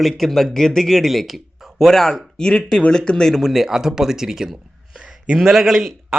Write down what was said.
വിളിക്കുന്ന ഗതികേടിലേക്ക് ഒരാൾ ഇരുട്ടി വെളുക്കുന്നതിന് മുന്നേ അധപ്പതിച്ചിരിക്കുന്നു. ഇന്നലകളിൽ.